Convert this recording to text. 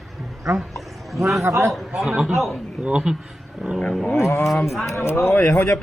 เอ้า มาครับเด้อ หอม หอม โอ้ย เฮาจะ